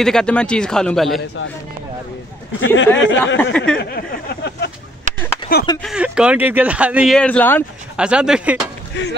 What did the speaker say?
तो कहते मैं चीज़ खा लूँ पहले। कौन किसके साथ? ये अरसलान, अरसलान तो।